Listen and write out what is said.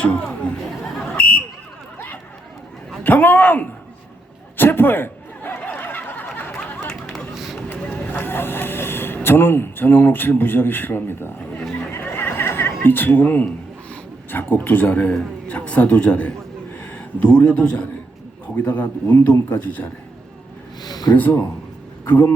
경호원 체포해. 저는 전영록 씨를 무지하게 싫어합니다. 이 친구는 작곡도 잘해, 작사도 잘해, 노래도 잘해, 거기다가 운동까지 잘해. 그래서 그것.